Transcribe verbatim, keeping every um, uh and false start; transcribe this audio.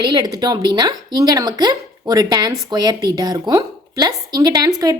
வெளியில் எடுத்துட்டோம் அப்படின்னா இங்கே நமக்கு ஒரு tan square theta இருக்கும். ப்ளஸ் இங்கே tan square.